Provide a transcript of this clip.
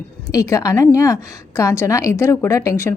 ఇక అనన్య, కాంచన ఇద్దరు కూడా టెన్షన్.